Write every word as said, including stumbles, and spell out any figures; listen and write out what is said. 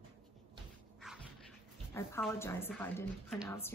I apologize if I didn't pronounce